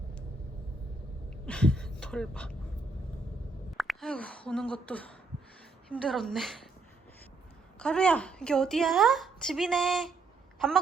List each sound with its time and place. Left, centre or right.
1.5 s speech: centre
3.7 s a woman's voice: centre
7.8 s a woman's voice: centre